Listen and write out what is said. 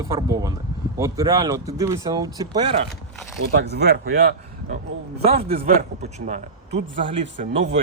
Фарбоване. От реально, от ти дивишся на ці пера, отак зверху. Я завжди зверху починаю. Тут взагалі все нове.